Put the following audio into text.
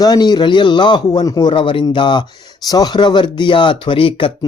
ರಲಿಯಲ್ಲಾಹು ಅನ್ಹುರವರಿಂದ ಸೊಹ್ರವರ್ದಿಯ ತ್ವರೀಕತ್ನ.